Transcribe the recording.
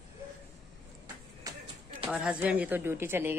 और हस्बैंड जी तो ड्यूटी चले गए।